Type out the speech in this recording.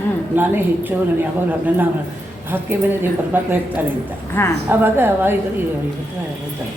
ನಾನೇ ಹೆಚ್ಚು, ನಾನು ಯಾವಾಗಲೂ ನನ್ನ ಹಕ್ಕಿ ಮೇಲೆ ನೀವು ಪರಮಾತ್ಮ ಇರ್ತಾನೆ ಅಂತ. ಆವಾಗ ವಾಯುದೇವರು ಈ ಹತ್ರ ಹೇಳ್ತಾರೆ.